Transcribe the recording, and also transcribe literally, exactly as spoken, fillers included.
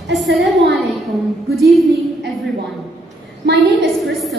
Assalamu alaikum. Good evening, everyone. My name is Crystal.